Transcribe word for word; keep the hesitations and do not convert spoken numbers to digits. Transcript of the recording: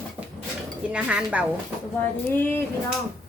กินอาหารเบา สบายดีพี่น้อง